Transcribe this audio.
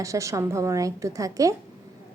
আসার সম্ভাবনা একটু থাকে।